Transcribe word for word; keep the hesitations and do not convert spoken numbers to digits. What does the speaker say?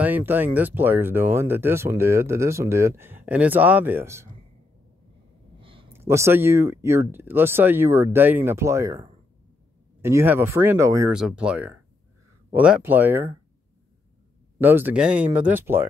Same thing this player's doing that this one did, that this one did, and it's obvious. Let's say you, you're, let's say you were dating a player, and you have a friend over here as a player. Well, that player knows the game of this player.